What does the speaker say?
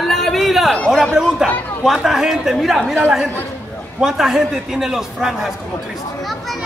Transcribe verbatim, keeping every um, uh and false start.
La vida. Ahora pregunta, ¿cuánta gente? Mira, mira la gente. ¿Cuánta gente tiene los franjas como Cristo?